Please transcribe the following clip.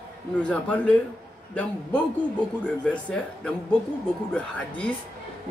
Nous a parlé dans beaucoup, beaucoup de versets, dans beaucoup, beaucoup de hadiths.